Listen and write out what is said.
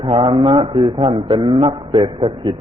ฐานะที่ท่านเป็นนักเศรษฐกิจ